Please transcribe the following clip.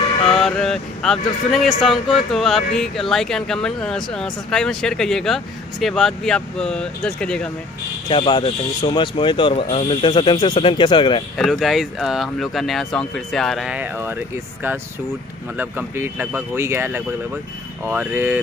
और आप जब सुनेंगे इस सॉन्ग को तो आप भी like and comment, subscribe and share करिएगा। उसके बाद भी आप जज करिएगा हमें। क्या बात है, thank you so much Mohit. और मिलते हैं सत्यम से। सत्यम, कैसा लग रहा है? हेलो गाइज, हम लोग का नया सॉन्ग फिर से आ रहा है और इसका शूट मतलब कंप्लीट लगभग हो ही गया है, लगभग। और।